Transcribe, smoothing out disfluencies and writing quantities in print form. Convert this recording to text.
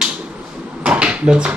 Let's